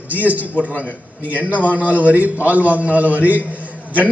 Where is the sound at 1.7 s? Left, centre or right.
Right.